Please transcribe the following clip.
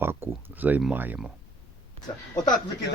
Аку займаємо. Отак викидає.